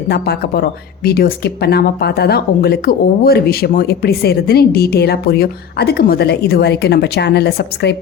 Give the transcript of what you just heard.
தான் பார்க்க போகிறோம். வீடியோ ஸ்கிப் பண்ணாமல் பார்த்தா தான் உங்களுக்கு ஒவ்வொரு விஷயமும் எப்படி செய்கிறதுன்னு டீட்டெயிலாக புரியும். அதுக்கு முதல்ல இது வரைக்கும் நம்ம சேனலை சப்ஸ்கிரைப்